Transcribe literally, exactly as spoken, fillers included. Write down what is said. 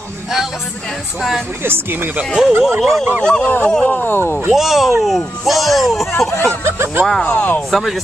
Uh, it was, it was fun. What are you guys scheming about? Whoa, whoa, whoa, whoa, whoa, whoa, whoa, whoa! Wow. Wow. Somebody just.